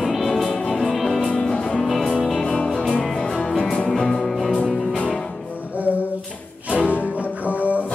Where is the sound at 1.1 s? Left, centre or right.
Centre.